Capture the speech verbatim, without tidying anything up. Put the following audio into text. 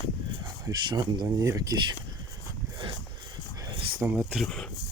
Jeszcze mam do niej jakieś sto metrów.